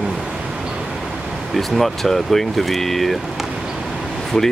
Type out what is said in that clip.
It's not going to be fully